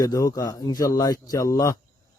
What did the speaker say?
দেখউক্কা, ইনশাআল্লাহ, ইনশাআল্লাহ।